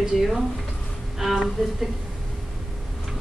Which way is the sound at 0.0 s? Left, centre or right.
Centre.